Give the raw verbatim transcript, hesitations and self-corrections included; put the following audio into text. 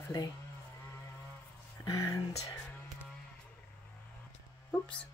Lovely. And oops.